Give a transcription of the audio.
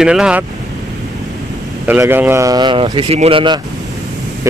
Na lahat. Talagang sisimulan na.